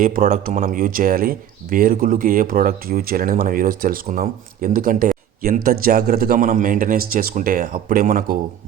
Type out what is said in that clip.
ఏ product మనం use చేయాలి, వేరుకుళ్ళుకి ఏ product use చేయాలి అనేది మనం ఈరోజు తెలుసుకుందాం. ఎందుకంటే ఎంత జాగ్రత్తగా మనం మెయింటెనెన్స్ చేసుకుంటే అప్పుడే మనకు.